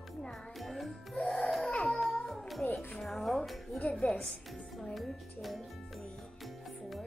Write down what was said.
9, 10. Wait, no. You did this. 1, 2, 3, 4.